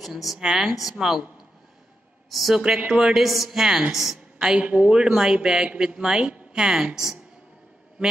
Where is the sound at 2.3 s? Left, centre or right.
Centre.